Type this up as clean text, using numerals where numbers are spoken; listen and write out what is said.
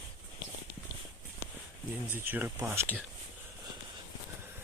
Ніндзі черепашки.